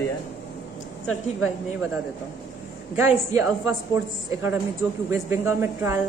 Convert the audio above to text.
यार। चल ठीक भाई, मैं ही बता देता हूँ। गाइस, ये alpha sports academy जो कि वेस्ट बंगाल में ट्रायल।